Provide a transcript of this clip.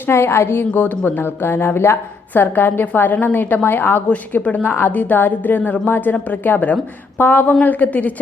അരിയും ഗോതമ്പും നൽകാനാവില്ല. സർക്കാരിന്റെ ഭരണ നേട്ടമായി ആഘോഷിക്കപ്പെടുന്ന അതിദാരിദ്ര്യ നിർമ്മാർജ്ജന പ്രഖ്യാപനം പാവങ്ങൾക്ക്.